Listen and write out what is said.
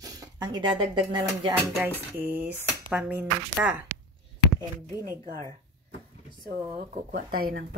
Ang idadagdag na lang dyan, guys, is paminta and vinegar. So, kukuha tayo ng